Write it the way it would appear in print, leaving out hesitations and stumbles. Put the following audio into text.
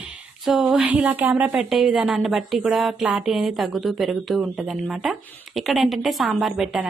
So ఇలా camera పెట్టే విధానాన్ని బట్టి కూడా క్లారిటీ అనేది తగ్గుతూ పెరుగుతూ ఉంటుంది అనమాట. ఇక్కడ ఏంటంటే సాంబార్ పెట్టాను.